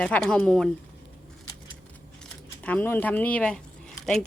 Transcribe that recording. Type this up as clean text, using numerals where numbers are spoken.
ารพัดฮอร์โมน ทำนู่นทำนี่ไปแต่